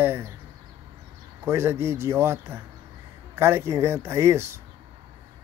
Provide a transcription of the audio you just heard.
Coisa de idiota. O cara que inventa isso.